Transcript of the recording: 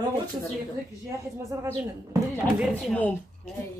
ما بغيتش نسيق ديك الجهة حيت مازال غادي ندير الحموم.